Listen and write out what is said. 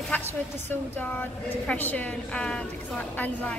Attachment disorder, depression and anxiety.